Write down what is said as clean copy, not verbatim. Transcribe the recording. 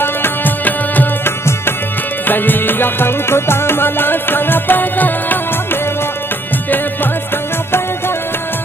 زہیر خنک دا ملاس کنا پیغام ءِ، بے پاس کنا پیغام۔